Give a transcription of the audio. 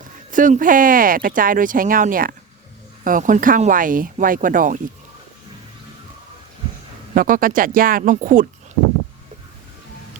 ซึ่งแพร่กระจายโดยใช้เง่าเนี่ย ค่อนข้างไวไวกว่าดอกอีก แล้วก็กระจัดยากต้องขุด